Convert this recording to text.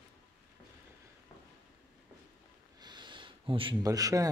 Очень большая.